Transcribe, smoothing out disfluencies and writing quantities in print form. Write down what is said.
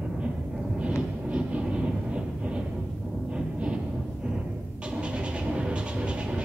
(no speech)